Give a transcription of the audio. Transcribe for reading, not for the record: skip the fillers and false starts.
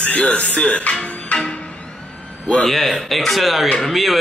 Yes, yeah. What? Yeah, accelerate. Me.